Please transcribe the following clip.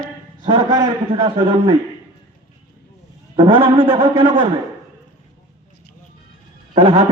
সরকারের কিছুটা স্বজন নেই। তো বনভূমি দখল কেন করবে? তাহলে হাতে।